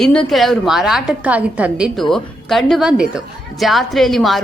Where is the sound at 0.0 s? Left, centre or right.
Centre.